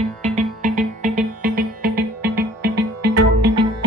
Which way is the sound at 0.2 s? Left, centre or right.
Centre.